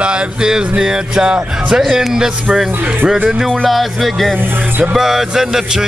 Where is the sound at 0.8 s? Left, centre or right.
Centre.